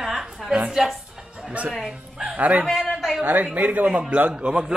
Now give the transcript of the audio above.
Let's just... Correct. Aren, Mamaya na tayo. Aren, mahilig ka ba mag-vlog? O mag-vlog.